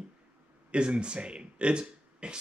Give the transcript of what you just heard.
is insane. It's